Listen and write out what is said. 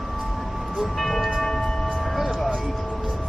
かかればいいけど。